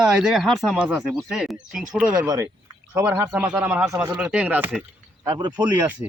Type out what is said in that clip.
এই জায়গায় হারসা মাছ আছে বুঝছেন, শিং ছোট ব্যাপারে সবার হারসা মাছ, আর আমার হারসা মাছের লগে ট্যাংরা আছে, তারপরে ফলি আছে।